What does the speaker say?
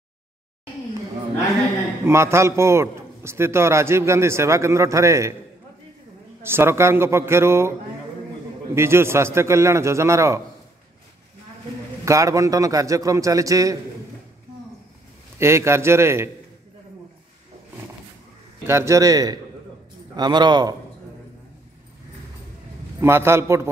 ମାଥାଲପୁଟ ସ୍ଥିତ ରାଜୀବ ଗାନ୍ଧୀ ସେବା କେନ୍ଦ୍ରଠାରେ ସରକାରଙ୍କ ପକ୍ଷରୁ ବିଜୁ ସ୍ୱାସ୍ଥ୍ୟ କଲ୍ୟାଣ ଯୋଜନାର କାର୍ଡ଼ ବଣ୍ଟନ କାର୍ଯ୍ୟକ୍ରମ ଚାଲିଛି। ଏହି କାର୍ଯ୍ୟରେ ଆମର ମାଥାଲପୁଟ।